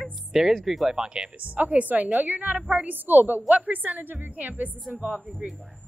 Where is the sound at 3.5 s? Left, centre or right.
Right.